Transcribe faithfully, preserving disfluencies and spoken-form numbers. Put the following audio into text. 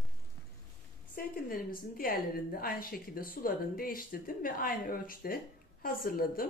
Zeytinlerimizin diğerlerini de aynı şekilde sularını değiştirdim ve aynı ölçüde hazırladım.